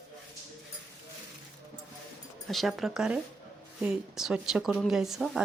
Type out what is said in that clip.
अशा प्रकारे हे स्वच्छ करून घ्यायचं.